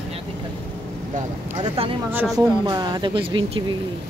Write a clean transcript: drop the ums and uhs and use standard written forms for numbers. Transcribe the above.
لا لا، هذا ثاني محل. شوفوا هذا جوز بنتي.